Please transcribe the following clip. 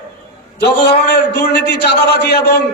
যত ধরনের দুর্নীতি, চাঁদাবাজি এবং